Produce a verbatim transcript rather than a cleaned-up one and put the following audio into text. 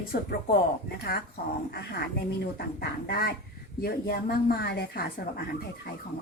ส่วนประกอบนะคะของอาหารในเมนูต่างๆ ได้เยอะแยะมากมายเลยค่ะสำหรับอาหารไทยๆของ